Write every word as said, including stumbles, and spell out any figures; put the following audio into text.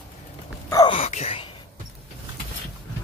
Oh, okay.